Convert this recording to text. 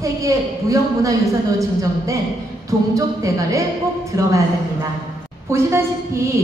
세계 무형문화유산으로 증정된 동족대가를 꼭 들어봐야 됩니다. 보시다시피